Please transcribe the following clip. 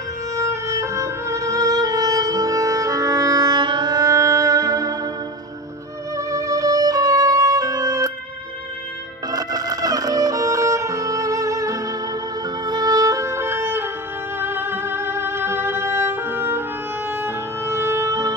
(no speech)